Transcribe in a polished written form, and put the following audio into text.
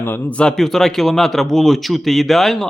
За 1,5 кілометра було чути ідеально.